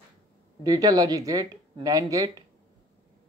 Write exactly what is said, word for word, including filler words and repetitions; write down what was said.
Digital logic gate, NAND gate.